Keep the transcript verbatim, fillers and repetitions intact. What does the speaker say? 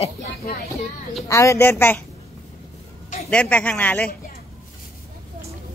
เอาเดินไป เดินไปข้างหน้าเลย